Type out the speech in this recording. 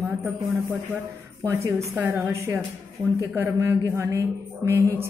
महत्वपूर्ण पद पर पहुंचे, उसका रहस्य उनके कर्मयोगी होने में ही।